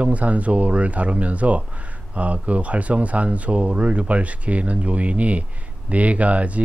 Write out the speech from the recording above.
활성산소를 다루면서 그 활성산소를 유발시키는 요인이 네 가지.